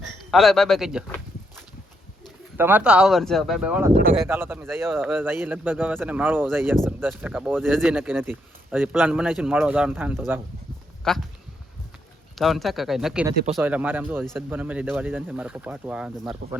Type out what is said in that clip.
હાલો, bye bye કહીજો. તમારે તો આવવાનું છે. બાય બાય વાળા થોડો કંઈક. હાલો, તમે જઈએ હવે. જઈએ લગભગ હવે છે ને માળવો જઈએ 110%. બહુ હજી નક્કી નથી. હજી પ્લાન બનાવીશું ને માળવો જવાનું થાય ને તો જાવું. કા જવાનું છે કે કઈ નક્કી નથી. પસો એટલે મારે આમ જો હજી સદભન અમેલી દવા લીધા છે. મારા પપ્પા હાટું આ મારા પપ્પા.